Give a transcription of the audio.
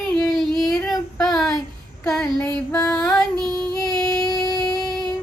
இருப்பாய் கலைவாணியே.